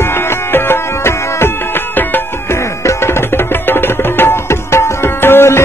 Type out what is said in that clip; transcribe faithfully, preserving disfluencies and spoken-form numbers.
चोले।